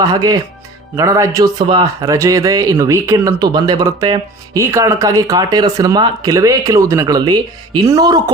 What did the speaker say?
ಹಾಗೆ ಗಣರಾಜ್ಯೋತ್ಸವ ರಜೆ ಇದೆ, ಇನ್ನು ವೀಕೆಂಡ್ ಅಂತೂ ಬಂದೇ ಬರುತ್ತೆ. ಈ ಕಾರಣಕ್ಕಾಗಿ ಕಾಟೇರ ಸಿನಿಮಾ ಕೆಲವೇ ಕೆಲವು ದಿನಗಳಲ್ಲಿ 200